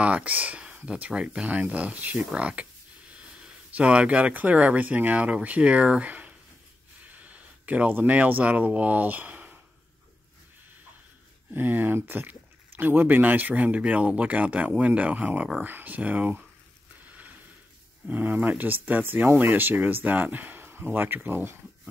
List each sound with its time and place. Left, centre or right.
0.0 s speech: right
11.5 s speech: right
17.0 s a sound: right
18.0 s speech: right